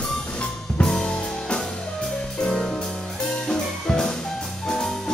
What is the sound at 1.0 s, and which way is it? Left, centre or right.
Music, centre.